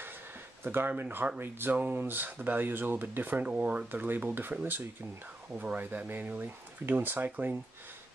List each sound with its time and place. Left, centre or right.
0.7 s speech: right
3.4 s speech: right